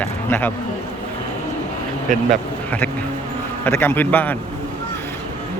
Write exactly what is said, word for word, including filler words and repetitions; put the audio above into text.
นะครับ เป็นแบบหัตถหัตถกรรมพื้นบ้าน